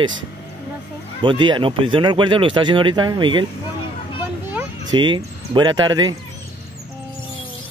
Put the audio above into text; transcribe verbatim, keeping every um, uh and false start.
No sé. Buen día. No, pues ¿usted no recuerda lo que está haciendo ahorita, Miguel? Buen, buen día. Sí. Buena tarde. Eh,